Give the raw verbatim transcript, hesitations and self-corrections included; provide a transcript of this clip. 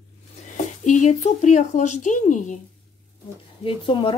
И яйцо при охлаждении, вот, яйцо